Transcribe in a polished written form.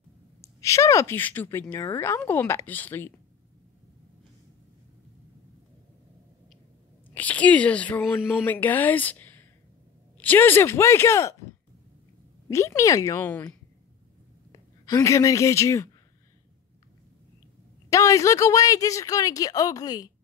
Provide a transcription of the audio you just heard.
Shut up, you stupid nerd. I'm going back to sleep. Excuse us for one moment, guys. Joseph, wake up! Leave me alone. I'm coming to get you. Guys, look away. This is going to get ugly.